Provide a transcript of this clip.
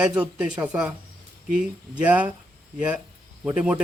उद्देश असा की ज्या या मोठे मोठे.